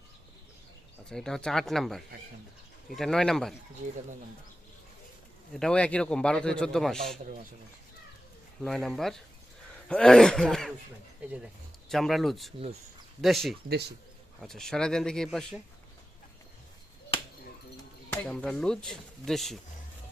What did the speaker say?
আচ্ছা, এটা হচ্ছে 8 নাম্বার। 8 নাম্বার। এটা 9 নাম্বার। জি, এটা 9 নাম্বার। এটাও একই রকম 12 থেকে 14 মাস। 12-13 মাসের। 9 নাম্বার। লুজ ভাই, এই যে দেখেন। চামড়া লুজ। লুজ। দেশি। দেশি। আচ্ছা, সরাই দেন দেখি এই পাশে। চামড়া লুজ, দেশি।